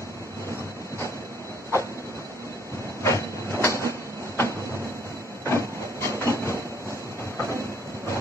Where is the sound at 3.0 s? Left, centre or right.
Left.